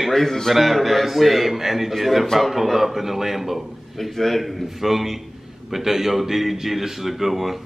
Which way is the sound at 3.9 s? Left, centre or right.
Centre.